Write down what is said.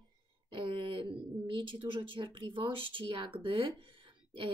Miejcie dużo cierpliwości jakby.